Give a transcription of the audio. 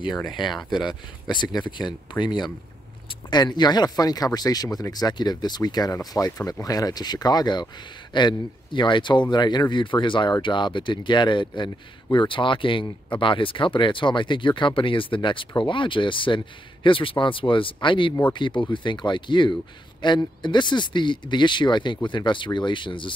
Year and a half at a significant premium. And, you know, I had a funny conversation with an executive this weekend on a flight from Atlanta to Chicago. And, you know, I told him that I interviewed for his IR job, but didn't get it. And we were talking about his company. I told him, I think your company is the next Prologis. And his response was, I need more people who think like you. And this is the issue, I think, with investor relations.